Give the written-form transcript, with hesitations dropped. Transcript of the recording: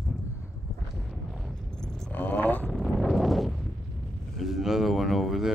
There's another one over there.